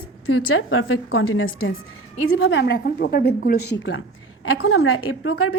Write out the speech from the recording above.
Future perfect continuous tense. ইজিভাবে আমরা এখন প্রকারভেদগুলো শিখলাম। এখন আমরা এই প্রকারভেদ।